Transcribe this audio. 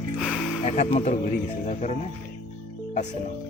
এক হাত মতো ঘুরে গেছে, যার কারণে খাচ্ছে না।